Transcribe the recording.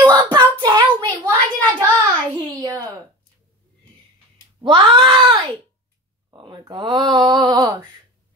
You were about to help me. Why did I die here? Why? Oh my gosh.